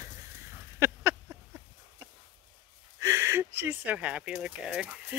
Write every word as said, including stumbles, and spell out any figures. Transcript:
She's so happy, look at her.